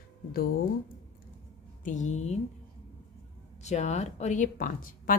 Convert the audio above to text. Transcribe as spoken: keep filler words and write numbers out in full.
दो, तीन, चार और ये पाँच। पाँच।